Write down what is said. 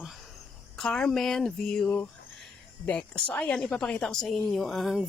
Carmen View Deck. So ayan, ipapakita ko sa inyo ang